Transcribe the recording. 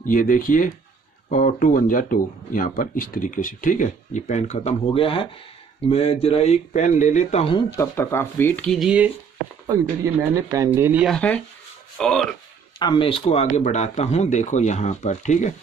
ये देखिए, और 2 1 जा 2 यहाँ पर इस तरीके से, ठीक है। ये पेन ख़त्म हो गया है। मैं ज़रा एक पेन ले लेता हूँ, तब तक आप वेट कीजिए। और इधर ये मैंने पेन ले लिया है और अब मैं इसको आगे बढ़ाता हूँ। देखो यहाँ पर, ठीक है।